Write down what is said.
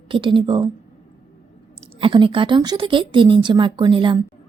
কেটে নিব। এখন এই কাটা অংশ থেকে 3 ইঞ্চি মার্ক করে নিলাম।